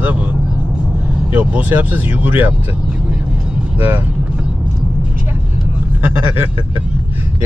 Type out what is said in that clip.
Bu. Yo'q, bosyapsiz, yuguryapti. Yuguryapti. Да. Uchyapti.